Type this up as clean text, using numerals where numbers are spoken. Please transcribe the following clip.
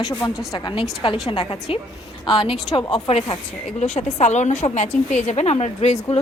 950 টাকা। Next collection দেখাচ্ছি। Next সব অফারে থাকছে। এগুলোর সাথে সালোয়ার সব ম্যাচিং পেয়ে যাবেন। আমরা ড্রেসগুলো।